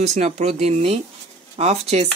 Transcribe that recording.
చూసినప్పుడు దీన్ని ఆఫ్ చేసి.